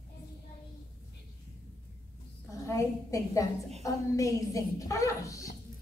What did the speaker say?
I think that's amazing. Cash.